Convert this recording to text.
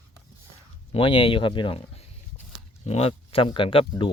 หัวใหญ่อยู่ครับพี่น้อง หัวส่ำกันกับดูก